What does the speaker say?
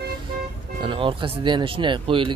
Mana orqasida yana shunday qo'yilgan.